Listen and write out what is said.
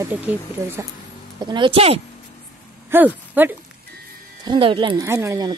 கீழ் போயிட்டு வருஷா. சே பட் திறந்த வீட்டில் நாய் நுழைஞ்சு.